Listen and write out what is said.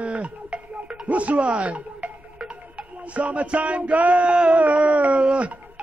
What's right? Summertime girl.